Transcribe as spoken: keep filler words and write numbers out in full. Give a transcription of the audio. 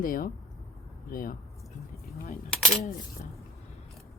데요. 그래요. 이거 하나 빼야겠다.